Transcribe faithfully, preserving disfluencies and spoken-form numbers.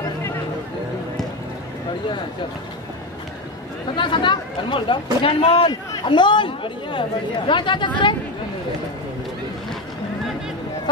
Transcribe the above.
बढ़िया है, चल। सटा सटा अनमोल डाल। अनमोल अनमोल बढ़िया है, बढ़िया। जा जा जा।